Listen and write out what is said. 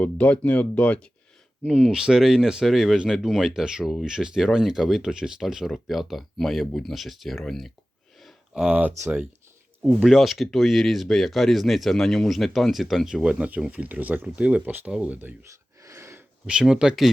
Отдать, не отдать. Ну, сирий, не сирий, ви ж не думайте, що і шестигранника виточить, сталь 45 має бути на шестиграннику. А цей. У бляшки тої різьби, яка різниця, на ньому ж не танці танцювати на цьому фільтрі. Закрутили, поставили, да й все. В общем, отакий.